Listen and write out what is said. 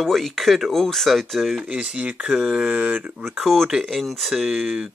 What you could also do is you could record it into